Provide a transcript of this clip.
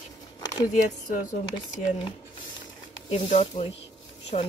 Ich tue sie jetzt so ein bisschen eben dort, wo ich schon